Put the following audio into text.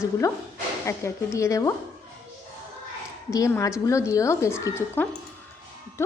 মাছগুলো একে একে দিয়ে দেব। দিয়ে মাছগুলো দিয়েও বেশ কিছুক্ষণ একটু।